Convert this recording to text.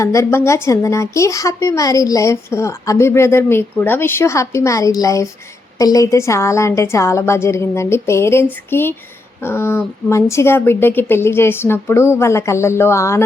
సందర్భంగా చందనాకి happy married life. Abhi brother మీకు కూడా wish you happy married life. పెళ్ళి అయితే చాలా అంటే చాలా బాగా జరిగిందండి. పేరెంట్స్కి మంచిగా బిడ్డకి పెళ్లి చేసినప్పుడు వాళ్ళ కళ్ళల్లో ఆనందం.